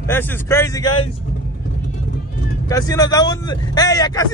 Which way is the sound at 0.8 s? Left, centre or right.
Left.